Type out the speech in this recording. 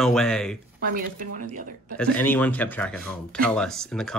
No way. Well, I mean, it's been one or the other. But. Has anyone kept track at home? Tell us in the comments.